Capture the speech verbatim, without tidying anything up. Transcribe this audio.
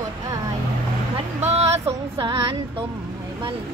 ดอายคันบ่สงสารต้มให้มัน